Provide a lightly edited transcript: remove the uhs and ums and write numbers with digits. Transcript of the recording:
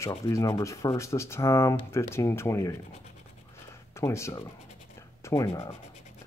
Off these numbers first this time. 15, 28, 27, 29,